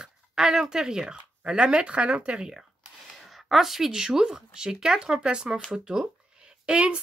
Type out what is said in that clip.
à l'intérieur, la mettre à l'intérieur. Ensuite, j'ouvre, j'ai 4 emplacements photos et une